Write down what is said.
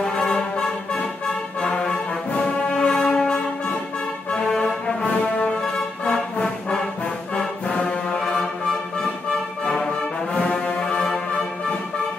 (no speech)